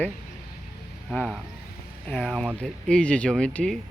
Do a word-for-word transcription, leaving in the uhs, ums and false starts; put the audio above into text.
হ্যাঁ, আমাদের এই যে জমিটি।